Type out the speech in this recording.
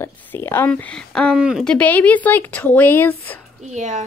Let's see. Do babies like toys? Yeah.